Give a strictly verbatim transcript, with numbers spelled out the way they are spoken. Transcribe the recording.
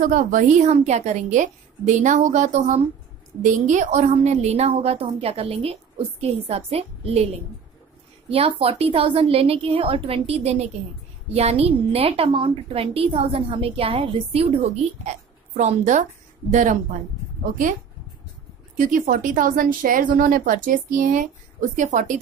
होगा वही हम क्या करेंगे, देना होगा तो हम देंगे और हमने लेना होगा तो हम क्या कर लेंगे, उसके हिसाब से ले लेंगे। यहाँ फोर्टी थाउजेंड लेने के हैं और ट्वेंटी देने के हैं, यानी net amount twenty thousand हमें क्या है, रिसीव्ड होगी from the Dharampal. Okay, क्योंकि forty thousand shares उन्होंने परचेज किए हैं, उसके फोर्टी।